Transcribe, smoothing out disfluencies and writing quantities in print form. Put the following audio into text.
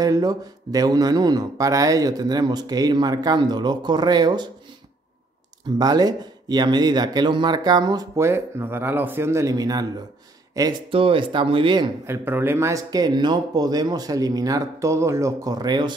Hacerlo de uno en uno. Para ello tendremos que ir marcando los correos, ¿vale? Y a medida que los marcamos, pues nos dará la opción de eliminarlos. Esto está muy bien. El problema es que no podemos eliminar todos los correos.